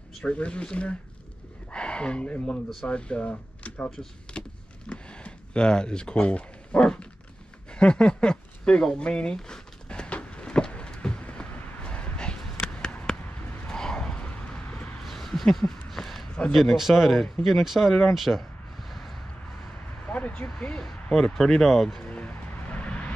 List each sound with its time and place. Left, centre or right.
0.2 s speech: left
3.9 s speech: centre
4.4 s a sound: left
15.0 s a sound: centre
16.5 s speech: centre
18.1 s a sound: centre
20.1 s vehicle: left
20.7 s speech: centre
22.0 s vehicle: left